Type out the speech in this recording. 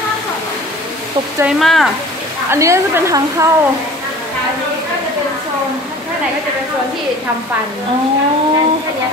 ตกใจมาก อันนี้ก็จะเป็นทางเข้า อันนี้ก็จะเป็นโซนข้างในก็จะเป็นโซนที่ทำฟัน อ๋อ แค่นี้.